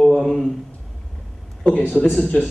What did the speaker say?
Okay, so this is just